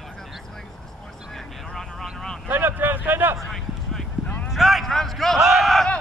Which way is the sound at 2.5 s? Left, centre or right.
Right.